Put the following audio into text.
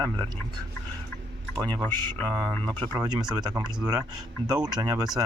M-Learning, ponieważ no, przeprowadzimy sobie taką procedurę do uczenia BCM.